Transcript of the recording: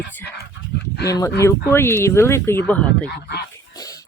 І мілкої, і великої, багато їх.